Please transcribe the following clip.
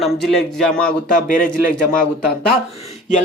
ನಮ್ಮ ಜಿಲ್ಲೆಗೆ ಜಮಾ ಆಗುತ್ತಾ, ಬೇರೆ ಜಿಲ್ಲೆಗೆ ಜಮಾ ಆಗುತ್ತಾ ಅಂತ.